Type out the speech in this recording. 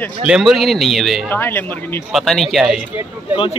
Lamborghini नहीं है बे। कहाँ है लैम्बोर्गिनी? पता नहीं क्या है। कौन सी?